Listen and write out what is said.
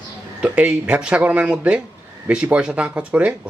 তো এই ব্যবসা গরমের মধ্যে বেশি পয়সা না খরচ করে।